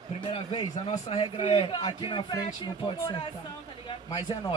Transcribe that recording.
Primeira vez, a nossa regra é aqui na frente não pode sentar. Mas é nóis.